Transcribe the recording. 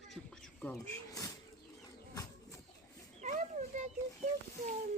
Küçük küçük kalmış. Burada küçük.